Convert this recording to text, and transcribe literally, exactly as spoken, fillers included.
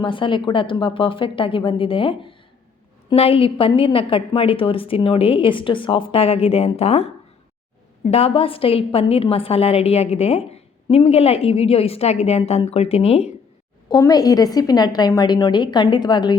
ಮಸಾಲೆ ಕೂಡ ತುಂಬ ಪರ್ಫೆಕ್ಟಾಗಿ ಬಂದಿದೆ. ನಾ ಇಲ್ಲಿ ಪನ್ನೀರ್ನ ಕಟ್ ಮಾಡಿ ತೋರಿಸ್ತೀನಿ ನೋಡಿ, ಎಷ್ಟು ಸಾಫ್ಟಾಗಿದೆ ಅಂತ. ಡಾಬಾ ಸ್ಟೈಲ್ ಪನ್ನೀರ್ ಮಸಾಲ ರೆಡಿಯಾಗಿದೆ. ನಿಮಗೆಲ್ಲ ಈ ವಿಡಿಯೋ ಇಷ್ಟ ಆಗಿದೆ ಅಂತ ಅಂದ್ಕೊಳ್ತೀನಿ. ಒಮ್ಮೆ ಈ ರೆಸಿಪಿನ ಟ್ರೈ ಮಾಡಿ ನೋಡಿ, ಖಂಡಿತವಾಗ್ಲೂ.